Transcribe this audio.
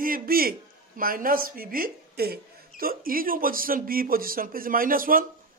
B minus PBA। ତ ଏଇ ଯୋଉ position, B position -1।